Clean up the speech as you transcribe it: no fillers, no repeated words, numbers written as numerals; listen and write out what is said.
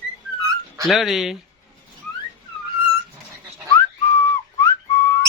Lori.